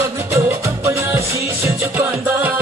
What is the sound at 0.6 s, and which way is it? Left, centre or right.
Music, right.